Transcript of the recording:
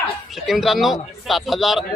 शेतकरी मित्रांनो, 7000.